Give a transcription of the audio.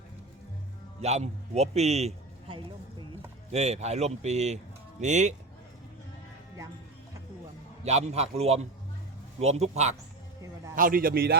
ยำหัวปี ไผ่ล่มปี นี่ไผ่ล่มปี นี้ ยำผักรวม ยำผักรวม รวมทุกผัก เทวดา เท่าที่จะมีได้